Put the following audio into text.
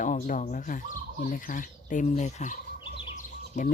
ออกดอกแล้วค่ะ เห็นไหมคะ เต็มเลยค่ะ